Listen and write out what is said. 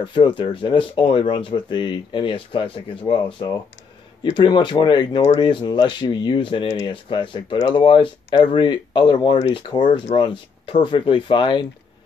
Filters, and this only runs with the NES Classic as well, so you pretty much want to ignore these unless you use an NES Classic, but otherwise every other one of these cores runs perfectly fine.